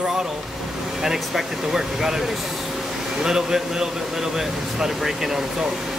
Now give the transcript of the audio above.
Throttle and expect it to work. You gotta just little bit, little bit, little bit, and just let it break in on its own.